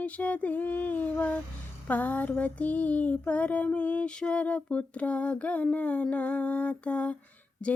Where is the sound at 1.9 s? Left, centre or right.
Left.